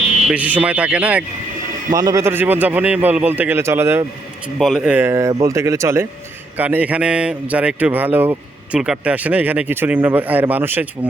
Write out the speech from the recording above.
বেশি সময় থাকে না, এক মানবেতর জীবনযাপনই বলতে গেলে চলা যায়, বলতে গেলে চলে। কারণ এখানে যারা একটু ভালো চুল কাটতে আসে না, এখানে কিছু নিম্ন আয়ের মানুষই।